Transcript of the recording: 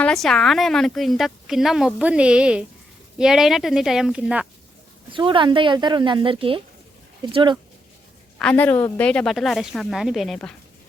అలా చాలా మనకు ఇంత కింద మబ్బుంది, ఏడైనట్టుంది టైం కింద. చూడు అంతా వెళ్తారు ఉంది అందరికీ. ఇది చూడు, అందరూ బయట బట్టలు ఆరేసినారు నాని పోయినాయిపా.